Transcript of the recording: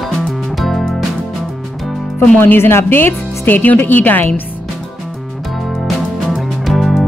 For more news and updates, stay tuned to ETimes.